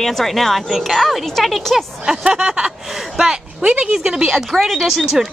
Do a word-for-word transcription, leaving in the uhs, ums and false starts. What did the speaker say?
Dance right now, I think. Oh, and he's trying to kiss. But we think he's gonna be a great addition to an